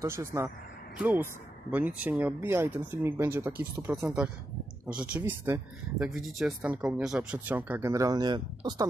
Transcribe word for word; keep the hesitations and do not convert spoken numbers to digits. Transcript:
Też jest na plus, bo nic się nie odbija i ten filmik będzie taki w stu procentach rzeczywisty. Jak widzicie, stan kołnierza, przedsionka generalnie to stan.